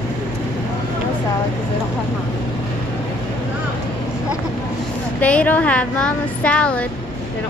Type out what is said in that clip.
No salad because they don't have mom. They don't have mama's salad. They don't.